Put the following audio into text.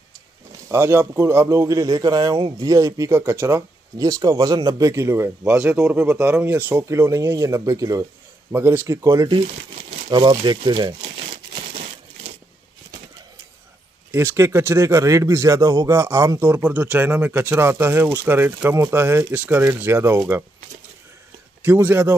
आज आपको आप लोगों के लिए लेकर आया हूँ VIP का कचरा। ये इसका वज़न 90 किलो है। वाज़े तौर पे बता रहा हूँ, ये 100 किलो नहीं है, ये 90 किलो है। मगर इसकी क्वालिटी अब आप देखते जाएँ। इसके कचरे का रेट भी ज़्यादा होगा। आम तौर पर जो चाइना में कचरा आता है उसका रेट कम होता है, इसका रेट ज़्यादा होगा। क्यों ज़्यादा?